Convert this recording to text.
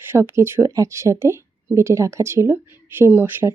সব কিছু একসাথে বেটে রাখা ছিল, সেই মশলা।